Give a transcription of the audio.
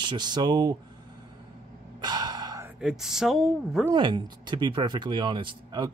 Just so, it's so ruined, to be perfectly honest.